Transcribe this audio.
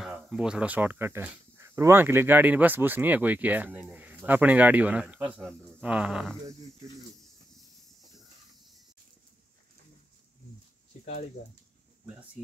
वो थोड़ा शॉर्टकट है। और वहाँ के लिए गाड़ी नहीं, बस बुस नहीं है कोई क्या है? नहीं, अपनी गाड़ी हो ना। पर्सनल। हाँ हाँ। शिकारी का।